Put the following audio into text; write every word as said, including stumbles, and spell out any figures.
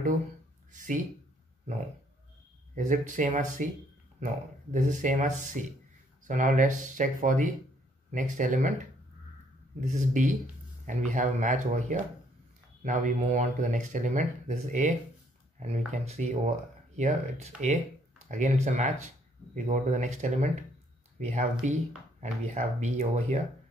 To C? No. Is it same as C? No, this is same as C. So now let's check for the next element. This is D, and we have a match over here. Now we move on to the next element. This is A, and we can see over here it's A. Again it's a match. We go to the next element. We have B, and we have B over here.